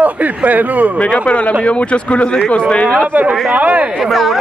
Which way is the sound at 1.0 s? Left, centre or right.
Left.